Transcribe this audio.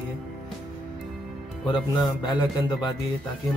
और अपना bell icon दबा दिए ताकि हम।